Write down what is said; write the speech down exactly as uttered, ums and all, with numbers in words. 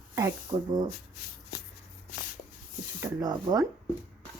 Add করব কিছুটা লবণ।